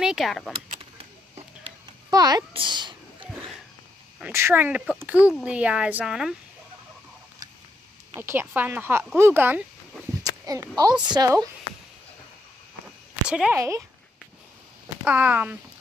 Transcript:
Make out of them. But I'm trying to put googly eyes on them. I can't find the hot glue gun. And also, today,